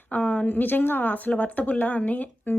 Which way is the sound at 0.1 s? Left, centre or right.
Left.